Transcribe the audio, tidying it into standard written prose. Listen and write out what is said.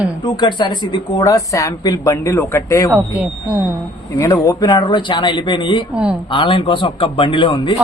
Two cut saris. ఇది కూడా sample bundle ఒకటే ఉంది. ఎందుకంటే ఓపెన్ ఆర్డర్ లో చాలా వెళ్ళిపోయినాయి. ఆన్లైన్ కోసం ఒక్క బండిలే ఉంది.